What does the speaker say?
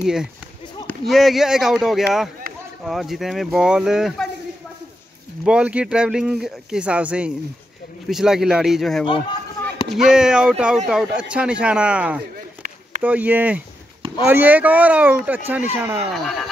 ये एक आउट हो गया। और जितने में बॉल की ट्रैवलिंग के हिसाब से पिछला खिलाड़ी जो है वो ये out out out, अच्छा निशाना। तो ये और ये एक और आउट, अच्छा निशाना।